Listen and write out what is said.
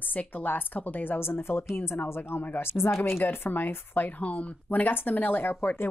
Sick the last couple days I was in the Philippines, and I was like, oh my gosh, it's not gonna be good for my flight home. When I got to the Manila airport, there